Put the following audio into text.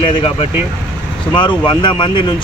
లేదు కాబట్టి సుమారు 100 మంది నుంచి.